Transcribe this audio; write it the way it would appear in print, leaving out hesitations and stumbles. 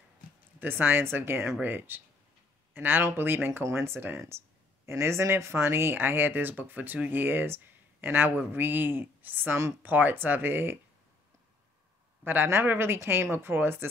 The Science of Getting Rich. And I don't believe in coincidence. And isn't it funny? I had this book for 2 years and I would read some parts of it, but I never really came across the